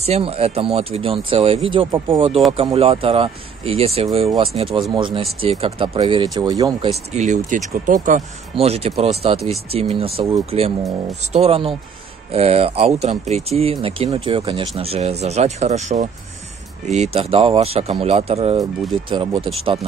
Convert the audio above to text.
Всем этому отведен целое видео по поводу аккумулятора. И если у вас нет возможности как-то проверить его емкость или утечку тока, можете просто отвести минусовую клемму в сторону, а утром прийти, накинуть ее, конечно же, зажать хорошо. И тогда ваш аккумулятор будет работать в штатном.